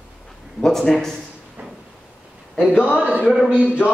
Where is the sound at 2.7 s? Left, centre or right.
Left.